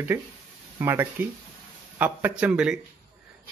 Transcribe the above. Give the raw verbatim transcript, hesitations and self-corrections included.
മടക്കി അപ്പച്ചമ്പിൽ.